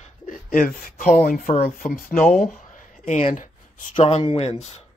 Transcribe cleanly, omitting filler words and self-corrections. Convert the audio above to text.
is calling for some snow and strong winds.